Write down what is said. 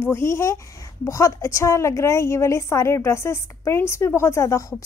वही है। बहुत अच्छा लग रहा है ये वाले सारे ड्रेसेस, प्रिंट्स भी बहुत ज़्यादा खूबसूरत।